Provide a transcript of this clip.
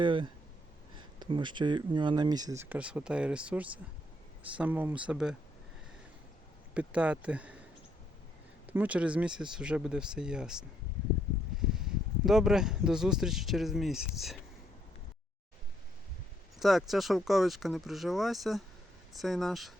Тому що у нього на місяць якраз хватає ресурсу самому себе питати. Тому через місяць вже буде все ясно. Добре, до зустрічі через місяць. Так, ця шовковичка не прижилася. Цей наш.